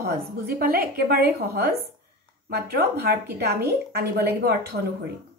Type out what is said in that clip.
সহজ, বুজি পালে? একেবাৰেই সহজ, মাত্ৰ ভাৰ্বকেইটা আমি আনিব লাগিব অৰ্থ অনুসৰি।